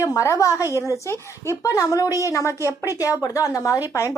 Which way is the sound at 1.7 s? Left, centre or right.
Left.